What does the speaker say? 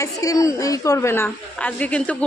Ice cream ই করবে না আজকে কিন্তু।